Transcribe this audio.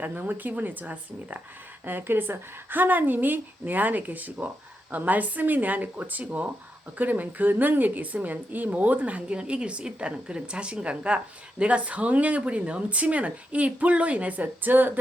너무 기분이 좋았습니다. 그래서 하나님이 내 안에 계시고 말씀이 내 안에 꽂히고 그러면 그 능력이 있으면 이 모든 환경을 이길 수 있다는 그런 자신감과 내가 성령의 불이 넘치면은 이 불로 인해서 저들.